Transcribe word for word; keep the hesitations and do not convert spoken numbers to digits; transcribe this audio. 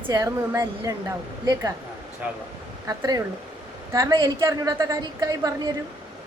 ചേർന്ന് നിന്നാൽ എല്ലാം ഉണ്ടാവും, ഇല്ലേക്കാ? അത്രേ ഉള്ളൂ. കാരണം എനിക്കറിഞ്ഞൂടാത്ത കാര്യം ഇക്കായി പറഞ്ഞു തരും.